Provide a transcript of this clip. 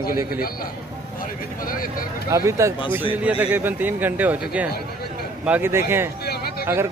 के लिए क्लिप। अभी तक कुछ नहीं लिया, तकरीबन 3 घंटे हो चुके हैं। बाकी देखें अगर।